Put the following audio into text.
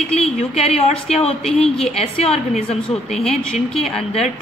Eukaryotes क्या होते हैं? ये ऐसे ऑर्गेनिजम्स होते हैं जिनके अंदर